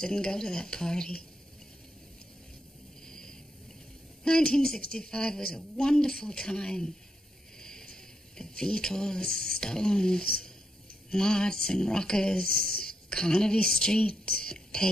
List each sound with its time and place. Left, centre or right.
0.0 s speech: left
3.1 s a sound: left
4.2 s speech: left